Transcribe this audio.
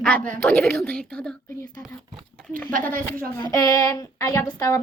A to nie wygląda jak Dada. To nie jest Dada. Dada jest różowa. A ja dostałam.